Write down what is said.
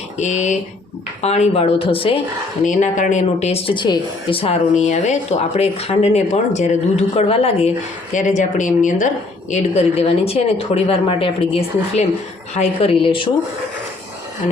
એ પાણીવાળો થશે અને એના કારણે એનો ટેસ્ટ છે એ સારો નહીં આવે. તો આપણે ખાંડને પણ જ્યારે દૂધ ઉકળવા લાગે ત્યારે જ આપણે એમની અંદર એડ કરી દેવાની છે અને થોડીવાર માટે આપણી ગેસની ફ્લેમ હાઈ કરી લેશું. અને